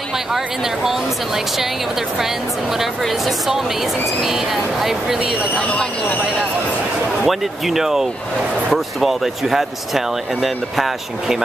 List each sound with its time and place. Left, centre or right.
0.8 s speech: centre
2.8 s speech: centre
5.6 s speech: left
7.2 s speech: centre